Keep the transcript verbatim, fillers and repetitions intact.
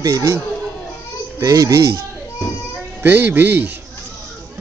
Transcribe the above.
Baby. Baby. Baby.